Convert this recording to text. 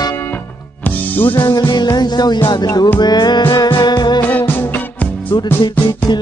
လူတန်းကလေးလမ်းလျှောက်ရသလိုပဲ သူတထိတ်ထိတ်ချစ်။